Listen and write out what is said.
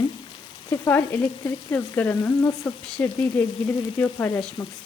Tefal elektrikli ızgaranın nasıl pişirdiği ile ilgili bir video paylaşmak istiyorum.